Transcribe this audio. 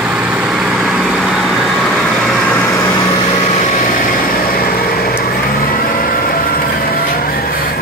(no speech)